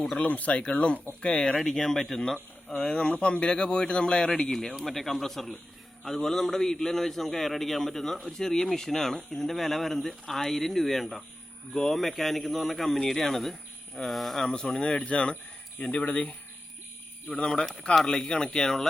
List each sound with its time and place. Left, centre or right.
0.2 s speech: left
1.7 s speech: centre
2.6 s a man's voice: left; by 14.4 s centre
14.4 s speech: centre
17.4 s speech: centre